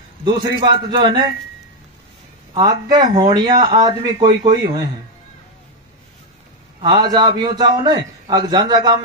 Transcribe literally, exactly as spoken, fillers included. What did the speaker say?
दूसरी बात जो है ना, आगे होनिया आदमी कोई कोई हुए हैं। आज आप यूं चाहो ना अगर झांझा गांव।